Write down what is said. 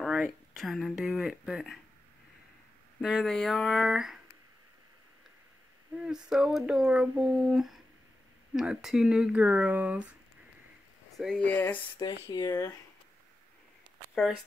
Right, trying to do it, but there they are. They're so adorable. My two new girls. So yes, they're here. First.